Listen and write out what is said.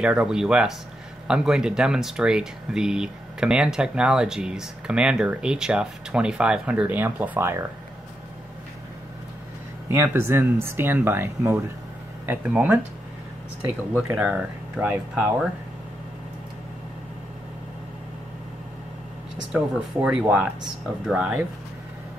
RWS, I'm going to demonstrate the Command Technologies Commander HF2500 amplifier. The amp is in standby mode at the moment. Let's take a look at our drive power. Just over 40 watts of drive.